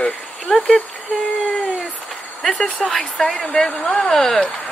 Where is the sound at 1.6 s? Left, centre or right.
Centre.